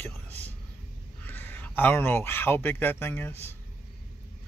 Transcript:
Ridiculous. I don't know how big that thing is.